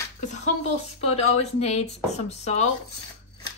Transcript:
Because a humble spud always needs some salt.